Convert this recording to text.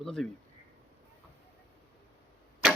Nowymi.